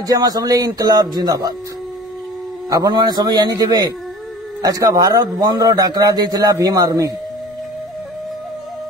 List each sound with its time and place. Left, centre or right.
0.0 s a man's voice: right
2.7 s a man's voice: right